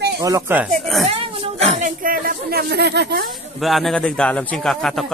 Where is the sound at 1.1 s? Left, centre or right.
Right.